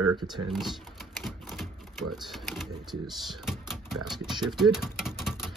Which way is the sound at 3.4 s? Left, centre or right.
Centre.